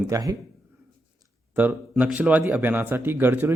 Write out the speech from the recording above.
आहे? तर नक्षलवादी अभियानासाठी गडचिरोली.